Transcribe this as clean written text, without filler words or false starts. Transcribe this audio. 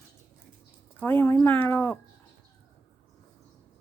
เขายังไม่มาหรอก